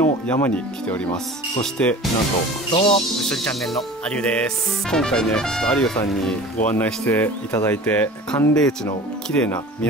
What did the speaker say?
の山に来ております。そしてなんとどうも、牛取チャンネルのアリューです。今回ね、ちょっとアリューさんにご案内していただいて、寒冷地の綺麗な